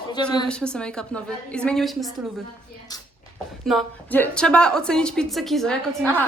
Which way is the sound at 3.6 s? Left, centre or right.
Centre.